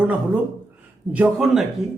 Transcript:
হলো যখন নাকি।